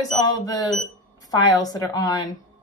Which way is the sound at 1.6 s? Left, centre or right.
Centre.